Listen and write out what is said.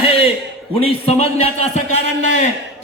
आहे. कुणी समजण्याचं असं कारण नाही.